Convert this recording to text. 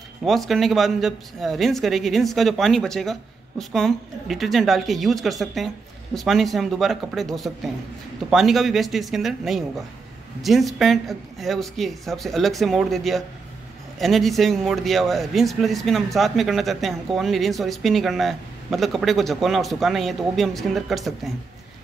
Wash करने के बाद में जब रिंस करेगी, रिंस का जो पानी बचेगा उसको हम डिटर्जेंट डाल के यूज़ कर सकते हैं। उस पानी से हम दोबारा कपड़े धो सकते हैं, तो पानी का भी वेस्ट इसके अंदर नहीं होगा। जीन्स पैंट है उसके हिसाब से अलग से मोड दे दिया, energy saving mode दिया हुआ है। Rinse plus spin हम साथ में करना चाहते हैं, हमको ओनली रिंस और स्पिन ही करना है, मतलब कपड़े को झकोलना और सुखाना ही है, तो वो भी हम इसके अंदर कर सकते हैं।